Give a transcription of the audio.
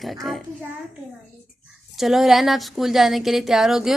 चलो हुरैन, आप स्कूल जाने के लिए तैयार हो गए।